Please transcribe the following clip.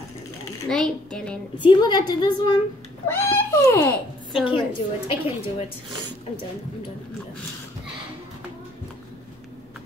No, you didn't. See, look, I did this one. Quit! I can't do it. I can't do it. I'm done. I'm done. I'm done.